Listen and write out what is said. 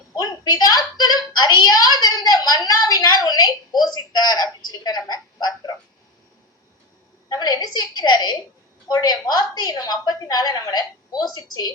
உன் பிதாக்களும் அறியாதிருந்த மன்னாவினால் உன்னை போஷித்தார் அப்படின்னு சொல்லிட்டு நம்ம பார்க்கிறோம். நம்மள என்ன செய்கிறாரு? அவருடைய வார்த்தை நம்ம அப்பத்தினால நம்மளை போஷிச்சு.